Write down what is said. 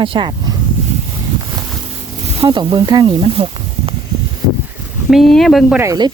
มชาติ เฮาต้องเบิ่งทางนี้มันหก แม่เบิ่งบ่ได้เลย